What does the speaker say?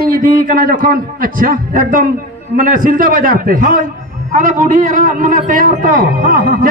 ᱤᱫᱤ ᱠᱟᱱᱟ ᱡᱚᱠᱷᱚᱱ। अच्छा। एकदम माने सिलदा बाजार ते। होय। आदो बुढ़ी एरा माने तैयार तो।